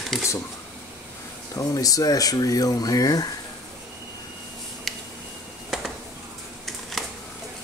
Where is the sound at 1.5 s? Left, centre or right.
Left.